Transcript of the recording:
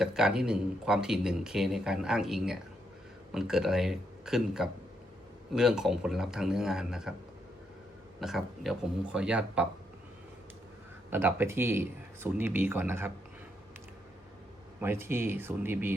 จัดการที่ 1 ความถี่ 1K ในการอ้างอิงเนี่ย มันเกิดอะไรขึ้นกับเรื่องของผลลัพธ์ทางเนื้องานนะครับ เดี๋ยวผมขออนุญาตปรับระดับไปที่ 0 dB ก่อนนะครับ ไว้ที่ 0 dB.